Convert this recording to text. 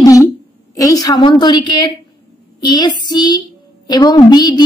এই সামন্তরিকের AC এবং BD।